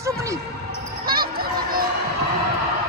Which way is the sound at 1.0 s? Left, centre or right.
Right.